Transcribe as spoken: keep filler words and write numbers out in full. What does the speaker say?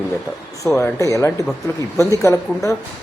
So అంటే ఎలాంటి భక్తులకు ఇబ్బంది కలగకుండా.